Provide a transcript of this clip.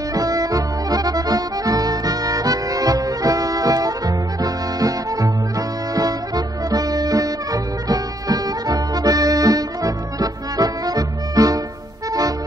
(no speech)